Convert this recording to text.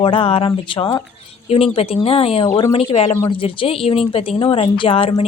போட ஆரம்பித்தோம். ஈவினிங் பார்த்திங்கன்னா 1 மணிக்கு வேலை முடிஞ்சிருச்சு. ஈவினிங் பார்த்திங்கன்னா ஒரு 5-6 மணி.